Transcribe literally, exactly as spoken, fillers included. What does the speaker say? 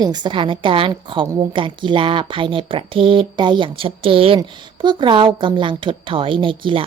ถึงสถานการณ์ของวงการกีฬาภายในประเทศได้อย่างชัดเจน พวกเรากำลังถดถอยในกีฬา